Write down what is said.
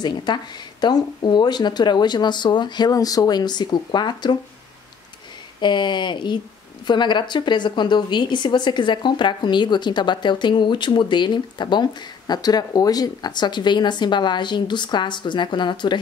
Resenha, tá? Então, o Hoje, Natura Hoje relançou aí no ciclo 4. E foi uma grata surpresa quando eu vi. E se você quiser comprar comigo aqui em Taubaté, eu tenho o último dele, tá bom? Natura Hoje, só que veio nessa embalagem dos clássicos, né? Quando a Natura